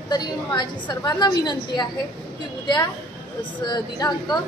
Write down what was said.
तरी माझी सर्वांना विनंती आहे की उद्या दिनांक.